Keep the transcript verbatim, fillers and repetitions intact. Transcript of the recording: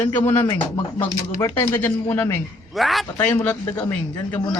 Diyan ka muna, Meng. Mag, mag, mag-overtime ka dyan muna, Meng. What? Patayin mo lahat daga, Meng. Diyan ka muna.